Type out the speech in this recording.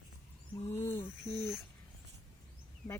นี่พี่ แบ็